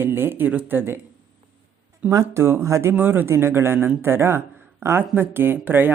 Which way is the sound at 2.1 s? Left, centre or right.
Right.